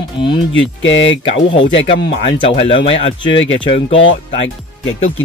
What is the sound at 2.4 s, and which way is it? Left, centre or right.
Speech, left.